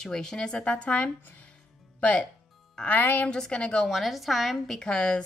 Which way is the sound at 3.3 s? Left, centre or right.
Centre.